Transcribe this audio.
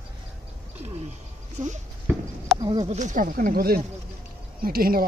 Abo start khe nai godri. Niti hinda.